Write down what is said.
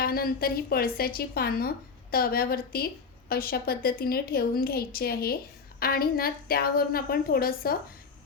त्यानंतर ही पळसाची पानं तव्यावरती अशा पद्धतीने ठेवून घ्यायची आहे आणि ना त्यावरून आपण थोडंसं.